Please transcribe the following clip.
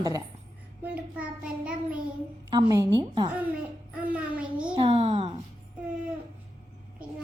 കൊണ്ടുവരാം. മുണ്ടുപ്പാപ്പന്റെ അമ്മയും അമ്മേനെയും അമ്മാമ്മനെയും. ആ. പിന്നെ.